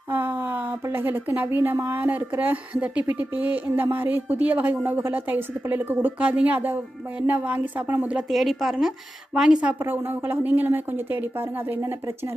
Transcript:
பிள்ளைகளுக்கு நவீனமான இருக்கிற இந்த டிபி டிபி இந்த மாதிரி புதிய வகை உணவுகளை தயவு செய்து பிள்ளைகளுக்கு கொடுக்காதீங்க. அதை என்ன வாங்கி சாப்பிடணும் முதல்ல தேடி பாருங்கள். வாங்கி சாப்பிட்ற உணவுகளை நீங்களுமே கொஞ்சம் தேடி பாருங்கள், அதில் என்னென்ன பிரச்சனை.